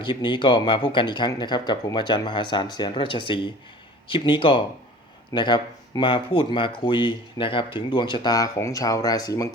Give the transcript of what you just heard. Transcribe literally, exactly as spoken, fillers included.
คลิปนี้ก็มาพบกันอีกครั้งนะครับกับผมอาจารย์มหาศาลเสียนราชสีห์คลิปนี้ก็ นะครับมาพูดมาคุยนะครับถึงดวงชะตาของชาวราศีมังก